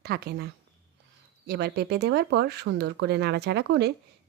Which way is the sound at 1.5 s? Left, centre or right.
Right.